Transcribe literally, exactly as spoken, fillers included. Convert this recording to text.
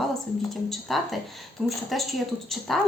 Своїм дітям читати, тому що те, що я тут читала,